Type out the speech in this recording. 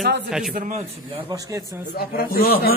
Sadəcə qızdırma ölçüblər, başqa heç nə ölçmüblər.